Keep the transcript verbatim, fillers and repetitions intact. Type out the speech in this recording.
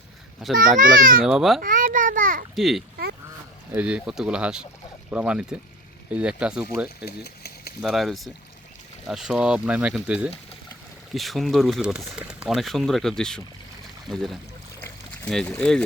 হাঁসের ডাকগুলা কিন্তু নেই বাবা। কি এই যে কতগুলো হাঁস পুরা পানিতে, এই যে একটা আছে উপরে, এই যে দাঁড়ায় রয়েছে, আর সব নাইমা কিন্তু এই যে কি সুন্দর গোসল করতেছে, অনেক সুন্দর একটা দৃশ্য। এই যে এই যে এই যে।